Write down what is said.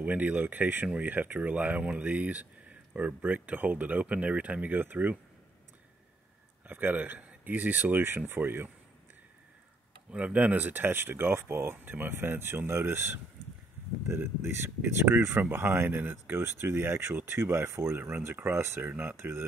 Windy location where you have to rely on one of these or a brick to hold it open every time you go through? I've got an easy solution for you. What I've done is attached a golf ball to my fence. You'll notice that it's screwed from behind and it goes through the actual 2x4 that runs across there, not through the